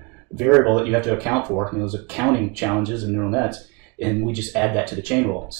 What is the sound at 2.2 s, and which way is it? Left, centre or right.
Speech, centre.